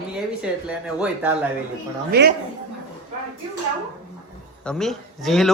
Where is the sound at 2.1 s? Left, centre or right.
Right.